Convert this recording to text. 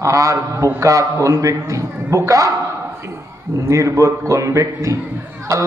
আর বোকা কোন ব্যক্তি, বোকা নির্বোধ কোন ব্যক্তি?